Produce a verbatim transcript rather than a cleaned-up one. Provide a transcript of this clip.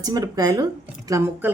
పచ్చిమిరపకాయలు ఇట్లా ముక్కలు.